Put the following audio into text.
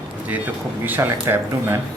যেহেতু খুব বিশাল একটা অ্যাবডোমেন।